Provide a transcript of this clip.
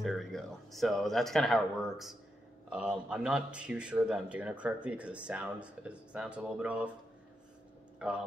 There we go. So that's kind of how it works. I'm not too sure that I'm doing it correctly because it sounds a little bit off.